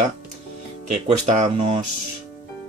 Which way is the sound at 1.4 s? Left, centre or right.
Right.